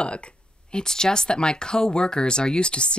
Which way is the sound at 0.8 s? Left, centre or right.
Left.